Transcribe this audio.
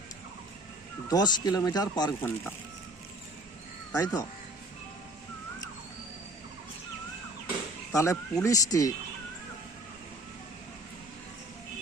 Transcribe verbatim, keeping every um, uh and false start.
দশ কিলোমিটার পার ঘন্টা, তাই তো? তাহলে পুলিশটি।